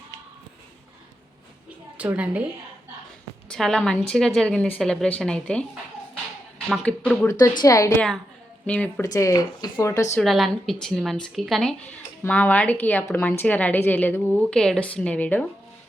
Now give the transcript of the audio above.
చూడండి, చాలా మంచిగా జరిగింది సెలబ్రేషన్ అయితే. మాకు ఇప్పుడు గుర్తొచ్చే ఐడియా, మేము ఇప్పుడు ఈ ఫొటోస్ చూడాలనిపించింది మనసుకి. కానీ మా వాడికి అప్పుడు మంచిగా రెడీ చేయలేదు, ఊకే ఏడుస్తుండే వీడు.